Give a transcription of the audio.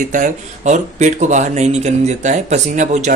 देता है और पेट को बाहर नहीं निकलने देता है। पसीना बहुत ज़्यादा।